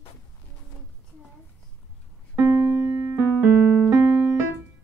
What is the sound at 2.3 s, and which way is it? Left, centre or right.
Keyboard, right.